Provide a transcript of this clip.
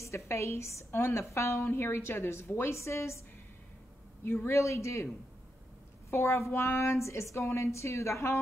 To face, on the phone, hear each other's voices. You really do. Four of Wands is going into the home.